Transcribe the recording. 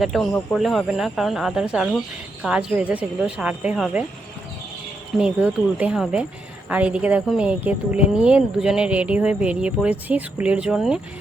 একটা অনুভব করলে হবে না, কারণ আদার্স আরও কাজ রয়েছে, সেগুলো সারতে হবে, মেয়েকেও তুলতে হবে। আর এদিকে দেখো মেয়েকে তুলে নিয়ে দুজনে রেডি হয়ে বেরিয়ে পড়েছি স্কুলের জন্যে।